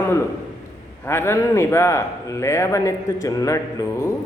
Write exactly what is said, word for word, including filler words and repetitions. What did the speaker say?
హరన్నివ లేవనెత్తుచున్నట్లు.